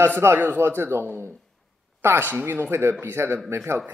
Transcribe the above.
要知道，就是说这种大型运动会的比赛的门票。